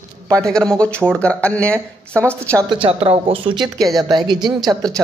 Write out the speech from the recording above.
पाठ्यक्रमों को छोड़कर अन्य समस्त छात्र छात्राओं को सूचित किया जाता है कि जिन छात्र।